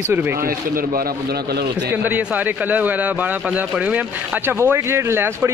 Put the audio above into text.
100 रुपये की। इसके अंदर 12-15 कलर होते हैं। इसके अंदर ये सारे कलर वगैरह 12-15 पड़े हुए हैं। अच्छा, वो एक ये लेस पड़ी।